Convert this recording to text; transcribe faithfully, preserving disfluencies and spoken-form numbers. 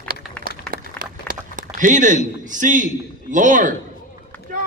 Hayden C. Lord.